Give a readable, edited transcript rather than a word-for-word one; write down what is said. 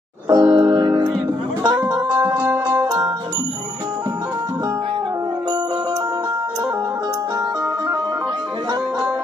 (no speech)